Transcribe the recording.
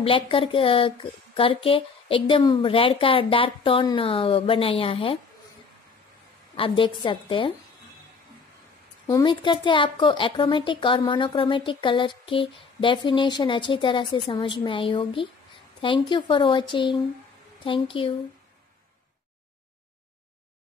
Black करके एकदम red का डार्क टोन बनाया है, आप देख सकते हैं। उम्मीद करते हैं आपको एक्रोमेटिक और मोनोक्रोमेटिक कलर की डेफिनेशन अच्छी तरह से समझ में आई होगी। Thank you for watching. Thank you.